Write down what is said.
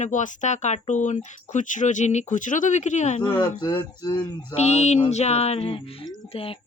বস্তা, কার্টুন, খুচরো জিনিস, খুচরো তো বিক্রি হয় না, টিন, জার। হ্যাঁ, দেখ।